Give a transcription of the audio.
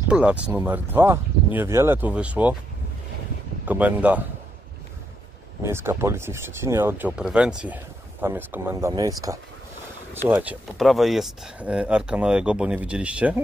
Plac numer 2. Niewiele tu wyszło. Komenda Miejska Policji w Szczecinie, oddział prewencji. Tam jest komenda miejska. Słuchajcie, po prawej jest Arka Noego, bo nie widzieliście.